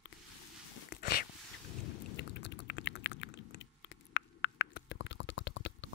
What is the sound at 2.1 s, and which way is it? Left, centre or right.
Typing, left.